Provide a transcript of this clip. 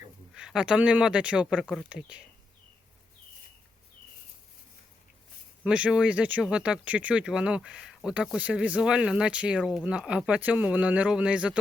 А там нема до чого прикрутити. Ми ж його із-за чого так чуть-чуть, воно отак ось візуально, наче і ровно, а по цьому воно не ровно із-за того.